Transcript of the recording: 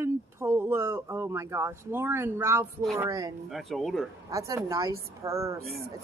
Polo. Oh my gosh. Lauren, Ralph Lauren. That's older. That's a nice purse. Yeah.